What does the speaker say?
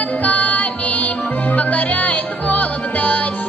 Камень покоряет Вологда.